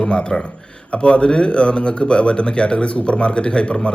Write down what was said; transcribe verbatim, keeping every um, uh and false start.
മാത്രമാണ്. അപ്പോൾ അതിൽ നിങ്ങൾക്ക് പ- പറ്റുന്ന category super market, hyper market.